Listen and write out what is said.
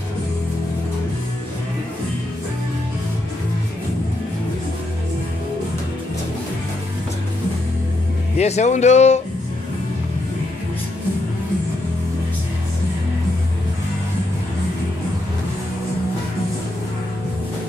10 segundos.